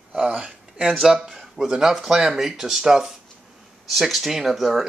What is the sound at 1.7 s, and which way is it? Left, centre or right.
Speech, centre.